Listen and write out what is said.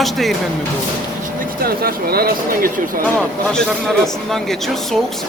Taş değirmen mi bu? İçinde iki tane taş var. Arasından geçiyor sadece. Tamam, taşların arasından geçiyor. Soğuk.